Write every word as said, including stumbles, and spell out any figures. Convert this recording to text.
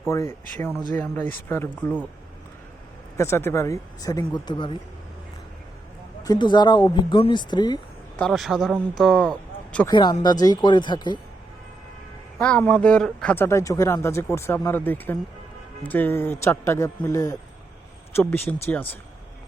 পরে সে অনুযায়ী আমরা স্পেয়ারগুলো পেঁচাতে পারি, সেটিং করতে পারি। কিন্তু যারা অভিজ্ঞ মিস্ত্রি তারা সাধারণত চোখের আন্দাজেই করে থাকে। আমাদের খাঁচাটাই চোখের আন্দাজে করছে। আপনারা দেখলেন যে চারটা গ্যাপ মিলে চব্বিশ ইঞ্চি আছে।